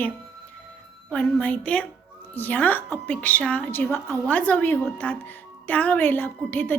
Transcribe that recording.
पण माहिती आहे, ह्या अपेक्षा जेव्हा अवाजवी होतात त्यावेळेला कुठेतरी.